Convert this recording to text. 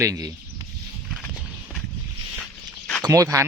Leng ki. Khmoi phan.